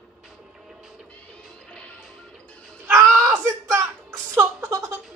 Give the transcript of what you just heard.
あー、焦った。くそ。